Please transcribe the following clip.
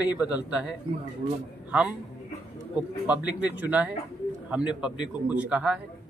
नहीं बदलता है। हम को पब्लिक ने चुना है, हमने पब्लिक को कुछ कहा है।